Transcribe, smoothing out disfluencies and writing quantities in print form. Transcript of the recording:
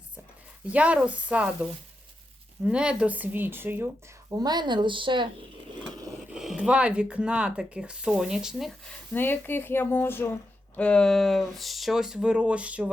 Я розсаду не досвічую. У мене лише два вікна таких сонячних, на яких я можу щось вирощувати.